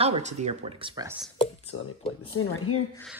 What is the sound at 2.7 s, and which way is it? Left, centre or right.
Speech, left.